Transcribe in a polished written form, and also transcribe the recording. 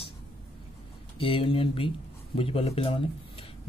A union B। ବୁଝିପାରିଲ ପିଲାମାନେ?